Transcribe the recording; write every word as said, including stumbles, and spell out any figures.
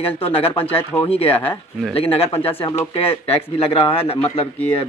तो नगर पंचायत हो ही गया है, लेकिन नगर पंचायत से हम लोग के टैक्स भी लग रहा है, मतलब कि।